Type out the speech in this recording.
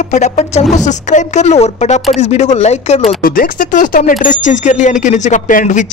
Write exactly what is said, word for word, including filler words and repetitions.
फटाफट चैनल को सब्सक्राइब कर लो और फटाफट इस वीडियो को लाइक कर लो। तो देख सकते हो दोस्तों हमने ड्रेस चेंज कर लिया, यानी कि नीचे का पैंट भी।